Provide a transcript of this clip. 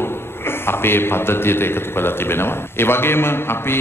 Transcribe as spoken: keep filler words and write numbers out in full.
අපේ පද්ධතියට එකතු කරලා තිබෙනවා. ඒ වගේම අපි.